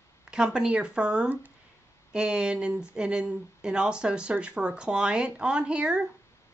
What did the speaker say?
company or firm, and also search for a client on here.